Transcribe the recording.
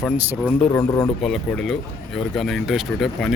Friends, రెండు రెండు రెండు పళ్ళ కోడలు. ఎవరికైనా ఇంట్రెస్ట్ ఉంటే పని.